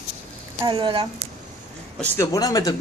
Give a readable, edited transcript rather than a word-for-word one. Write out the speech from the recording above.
Allora. Ma siete buona a mettere.